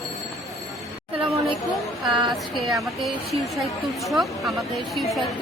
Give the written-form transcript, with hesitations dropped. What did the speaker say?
আসসালামু আলাইকুম। আজকে আমাদের শিশু সাহিত্য উৎসব, আমাদের শিশু সাহিত্য।